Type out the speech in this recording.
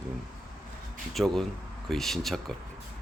이쪽은 거의 신차급.